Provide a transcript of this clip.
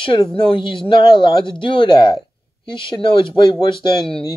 Should have known he's not allowed to do that. He should know it's way worse than.